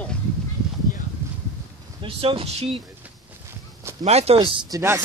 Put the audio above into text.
They're so cheap. My throws did not.